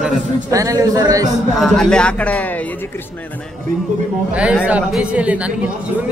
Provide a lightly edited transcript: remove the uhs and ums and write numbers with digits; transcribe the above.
Panel user guys. ಅಲ್ಲೇ ಆ ಕಡೆ ಎಜಿ ಕೃಷ್ಣ ಇದ್ದಾನೆ. ಗೈಸ್, PC ಅಲ್ಲಿ ನನಗೆ.